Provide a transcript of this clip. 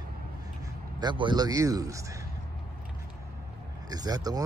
That boy look used. Is that the one?